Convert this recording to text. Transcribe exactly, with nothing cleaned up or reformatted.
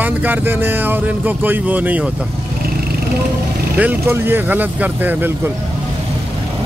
बंद कर देने हैं और इनको कोई वो नहीं होता। बिल्कुल ये गलत करते हैं बिल्कुल।